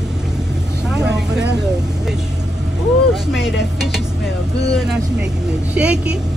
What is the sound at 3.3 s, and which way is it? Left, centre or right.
Speech, centre.